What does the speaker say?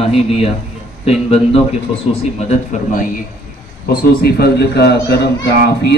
ही लिया, तो इन बंदों की खुसूसी मदद फरमाइए, खुसूसी फज़ल का, करम का, आफ़ियत।